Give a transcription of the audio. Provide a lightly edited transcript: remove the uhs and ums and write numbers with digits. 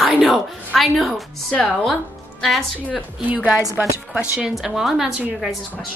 I know, I know. So I asked you guys a bunch of questions, and while I'm answering your guys' questions,